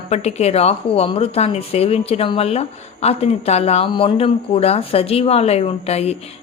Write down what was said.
అప్పటికే రాహు అమృతాన్ని సేవించడం వల్ల అతని తల, మొండం కూడా సజీవాలై ఉంటాయి.